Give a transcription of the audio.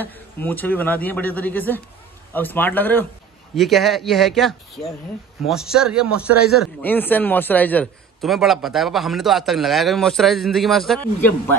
मूछें भी बना दी हैं बढ़िया तरीके से, अब स्मार्ट लग रहे हो। ये क्या है? ये है क्या? क्या है? मॉइस्चर या moisturiser? Instant moisturiser. तुम्हें बड़ा पता है पापा, हमने तो आज तक नहीं लगाया कभी मॉइस्चराइजर जिंदगी में आज तक।